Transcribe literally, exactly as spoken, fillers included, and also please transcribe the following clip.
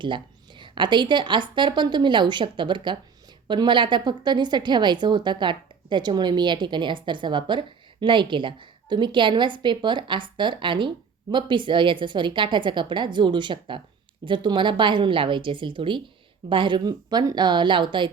आता इथे अस्तर पण तुम्ही लावू शकता बरं का, पण मला आता फक्त नुसतं ठेवायचं होता काठ, त्याच्यामुळे मी या ठिकाणी अस्तरचा वापर नाही केला. तुम्ही कॅनव्हास पेपर, अस्तर आणि मग पीस याचा सॉरी काठाचा कपडा जोडू शकता. जर तुम्हाला बाहेरून लावायची असेल, थोडी बाहेरून पण लावता येते.